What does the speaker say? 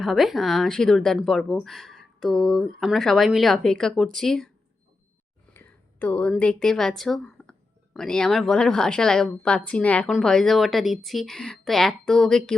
হবে সিঁদুরদান পর্ব। তো আমরা সবাই মিলে অপেক্ষা করছি। তো দেখতেই পাচ্ছ, মানে আমার বলার ভাষা পাচ্ছি না, এখন ভয়েস ওভারটা দিচ্ছি। তো এত ওকে।